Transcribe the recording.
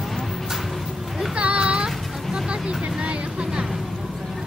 Luca,